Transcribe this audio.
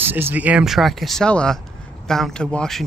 This is the Amtrak Acela bound to Washington.